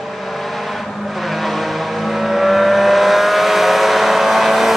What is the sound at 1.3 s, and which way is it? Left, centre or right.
Vehicle, centre.